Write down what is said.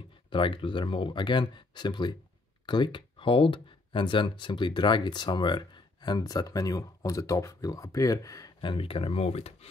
Drag it to the remove again, simply click, hold, and then simply drag it somewhere, and that menu on the top will appear and we can remove it.